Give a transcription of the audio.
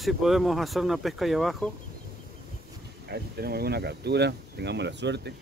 Si podemos hacer una pesca ahí abajo. A ver si tenemos alguna captura, tengamos la suerte.